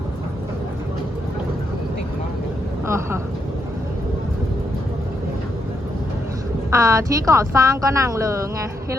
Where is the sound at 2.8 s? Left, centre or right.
Centre.